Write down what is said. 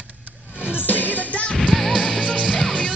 To see the doctor, 'cause I'll show you.